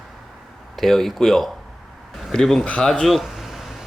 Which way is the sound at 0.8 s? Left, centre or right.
Centre.